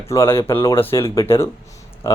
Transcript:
అలాగే పిల్లలు కూడా సేల్కి పెట్టారు.